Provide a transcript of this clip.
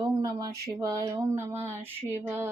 ওং নমঃ শিবায়, ওং নমঃ শিবায়।